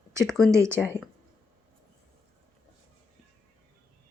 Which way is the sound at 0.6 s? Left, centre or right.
Centre.